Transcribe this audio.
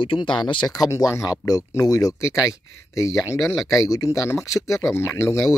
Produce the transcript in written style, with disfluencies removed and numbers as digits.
Của chúng ta nó sẽ không quang hợp được, nuôi được cái cây, thì dẫn đến là cây của chúng ta nó mất sức rất là mạnh luôn.